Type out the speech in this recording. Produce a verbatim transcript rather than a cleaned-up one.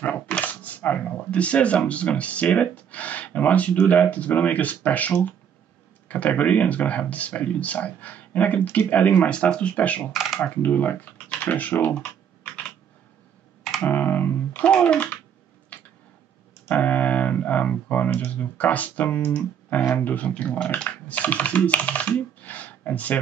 twelve pixels. I don't know what this is. I'm just gonna save it. And once you do that, it's gonna make a special category and it's gonna have this value inside. And I can keep adding my stuff to special. I can do like special um, color, and I'm gonna just do custom and do something like C C C, C C C, and save.